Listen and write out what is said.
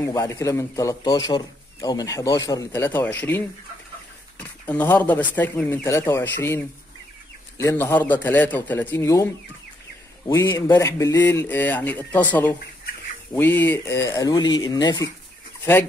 وبعد كده من 13 أو من 11 ل 23. النهارده بستكمل من 23 للنهاردة 33 يوم. وامبارح بالليل يعني اتصلوا وقالوا لي النافك فجأة.